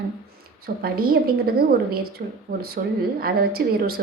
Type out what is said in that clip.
So படி அப்படிங்கிறது ஒரு வேர்ச்சொல், ஒரு சொல், அதை வச்சு வேறொரு சொல்.